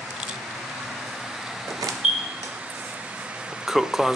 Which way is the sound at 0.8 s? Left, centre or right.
Centre.